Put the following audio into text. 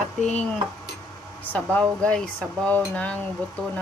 Ating sabaw guys, sabaw ng buto.